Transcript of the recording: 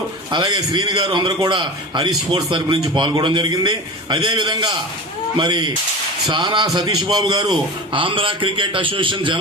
అలాగే శ్రీని గారు అందరూ కూడా హరీష్ స్పోర్ట్స్ తరపు నుంచి పాల్గొనడం జరిగింది. అదేవిధంగా మరి సానా సతీష్ బాబు గారు ఆంధ్ర క్రికెట్ అసోసియేషన్.